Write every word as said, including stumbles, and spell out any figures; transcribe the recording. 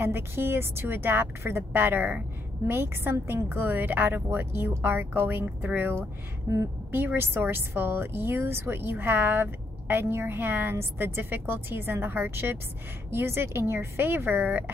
And the key is to adapt for the better. Make something good out of what you are going through. Be resourceful. Use what you have in your hands, the difficulties and the hardships. Use it in your favor.